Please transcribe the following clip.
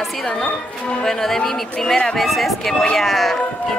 Sido, ¿no? Bueno, de mí mi primera vez es que voy a